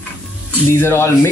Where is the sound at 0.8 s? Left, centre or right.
Left.